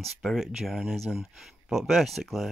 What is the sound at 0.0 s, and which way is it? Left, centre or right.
Speech, centre.